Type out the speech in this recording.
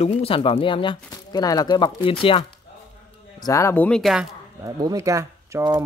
Đúng sản phẩm cho em nhá. Cái này là cái bọc yên xe. Giá là 40k. Đấy, 40k cho.